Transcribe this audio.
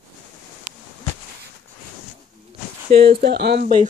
Here's the unbase.